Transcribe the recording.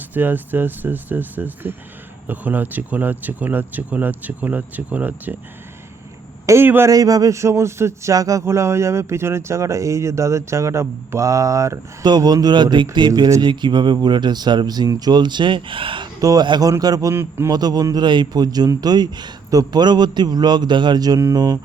আস্তে আস্তে আস্তে আস্তে আস্তে আস্তে খোলা হচ্ছে, খোলা হচ্ছে, খোলা হচ্ছে, খোলা হচ্ছে, খোলা হচ্ছে, খোলা হচ্ছে। এইবার এইভাবে সমস্ত চাকা খোলা হয়ে যাবে। পেছনের চাকাটা, এই যে দাদার চাকাটা বার। তো বন্ধুরা দেখতেই পেলে যে কীভাবে বুলেটের সার্ভিসিং চলছে। তো এখনকার মতো বন্ধুরা এই পর্যন্তই। তো পরবর্তী ব্লগ দেখার জন্য।